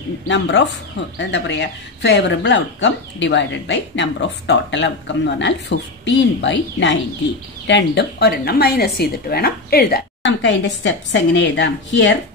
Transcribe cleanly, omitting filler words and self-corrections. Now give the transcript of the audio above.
Number of, എന്താ പറയുക, favourable outcome divided by number of total outcome എന്ന് പറഞ്ഞാൽ 15 by 19. രണ്ടും ഒരെണ്ണം മൈനസ് ചെയ്തിട്ട് വേണം എഴുതാൻ. നമുക്ക് അതിന്റെ സ്റ്റെപ്സ് എങ്ങനെ എഴുതാം? ഹിയർ.